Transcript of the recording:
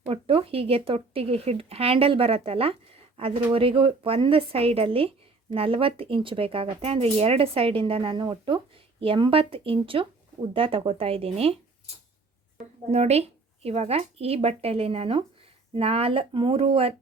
ಒಟ್ಟು ಹೀಗೆ ತೊಟ್ಟಿಗೆ ಹ್ಯಾಂಡಲ್ ಬರುತ್ತಲ್ಲ, ಅದ್ರವರೆಗೂ ಒಂದು ಸೈಡಲ್ಲಿ 40 ಇಂಚು ಬೇಕಾಗತ್ತೆ. ಅಂದರೆ ಎರಡು ಸೈಡಿಂದ ನಾನು ಒಟ್ಟು 80 ಇಂಚು ಉದ್ದ ತಗೋತಾ ಇದ್ದೀನಿ. ನೋಡಿ, ಇವಾಗ ಈ ಬಟ್ಟೆಯಲ್ಲಿ ನಾನು 3.5.